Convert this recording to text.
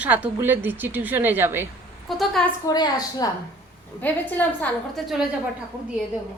সাতুগুলো দিচ্ছি, টিউশনে যাবে। কত কাজ করে আসলাম, ভেবেছিলাম স্নান করতে চলে যাবো, ঠাকুর দিয়ে দেবো।